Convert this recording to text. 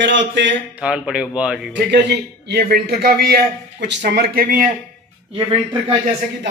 होते हैं, थान पड़े वाह जी। ठीक है जी। ये विंटर का भी है, कुछ समर के भी हैं। ये विंटर का जैसे कि।